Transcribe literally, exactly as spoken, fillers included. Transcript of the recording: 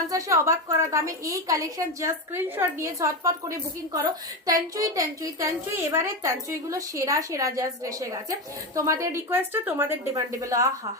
পঞ্চাশে অবাক করা দামে এই collection. Just screenshot নিয়ে ঝটপট করে বুকিং করো। ট্যানচুই, ট্যানচুই, ট্যানচুই। এবারে ট্যানচুইগুলো সেরা সেরা জাস্ট এসে গেছে। তোমাদের রিকোয়েস্টে, তোমাদের ডিমান্ডেবল। আহা।